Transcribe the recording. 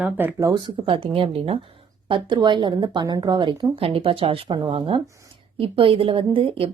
Per ப்ளவுஸுக்கு பார்த்தீங்க அப்படின்னா 10 ரூபாயிலிருந்து 12 ரூபா வரைக்கும் கண்டிப்பாக சார்ஜ் பண்ணுவாங்க. இப்போ இதில் வந்து.